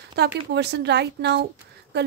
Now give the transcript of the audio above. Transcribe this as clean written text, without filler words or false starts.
तो आपके person right now का।